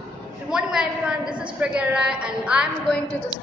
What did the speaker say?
Good morning everyone, this is Pragya Rai and I'm going to